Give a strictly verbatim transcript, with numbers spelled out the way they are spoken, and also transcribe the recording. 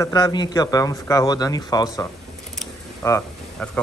Essa travinha aqui, ó, pra ela não ficar rodando em falso, ó. Ó, vai ficar.